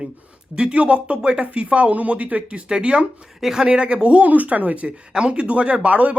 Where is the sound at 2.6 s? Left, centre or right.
Right.